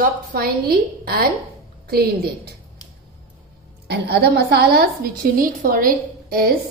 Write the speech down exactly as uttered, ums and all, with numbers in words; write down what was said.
Chopped finely and cleaned it. And other masalas which you need for it is